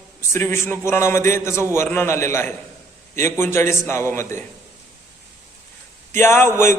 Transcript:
श्री विष्णू पुराणामध्ये त्याचं वर्णन आलेलं आहे 39 नावामध्ये. त्या.